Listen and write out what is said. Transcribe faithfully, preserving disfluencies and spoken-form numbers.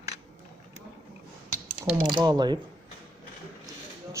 COM'a bağlayıp.